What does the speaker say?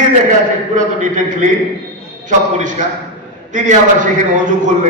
দেখে আসেন পুরো তো neat and clean, সব পরিষ্কার। তিনি আবার সেখানে ওযু করলেন।